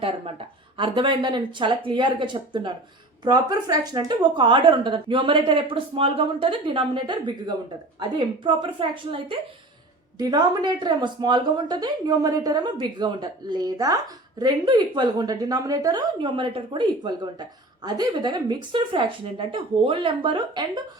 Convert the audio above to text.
అనమాట. అర్థమైందా? నేను చాలా క్లియర్గా చెప్తున్నాను. ప్రాపర్ ఫ్రాక్షన్ అంటే ఒక ఆర్డర్ ఉంటుంది. న్యూమరేటర్ ఎప్పుడు స్మాల్గా ఉంటుంది, డినామినేటర్ బిగ్గా ఉంటుంది. అదే ఇంప్రాపర్ ఫ్రాక్షన్ అయితే డినామినేటర్ ఏమో స్మాల్గా ఉంటుంది, న్యూమరేటర్ ఏమో బిగ్గా ఉంటుంది, లేదా రెండు ఈక్వల్గా ఉంటాయి, డినామినేటర్ న్యూమరేటర్ కూడా ఈక్వల్గా ఉంటాయి. అదే విధంగా మిక్స్డ్ ఫ్రాక్షన్ ఏంటంటే whole number and